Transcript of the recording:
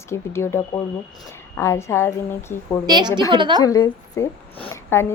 আজকে ভিডিওটা করব। আর সারাদিনে কি করবো, টেস্টি বলে দাও। চলে এসছে। আর।